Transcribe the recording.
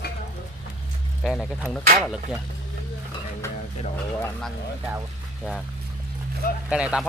Cây này cái thân nó khá là lực nha. Cái độ nâng nó cao. Dạ. Cây này tầm.